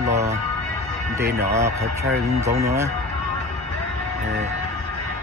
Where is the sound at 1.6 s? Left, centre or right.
Centre.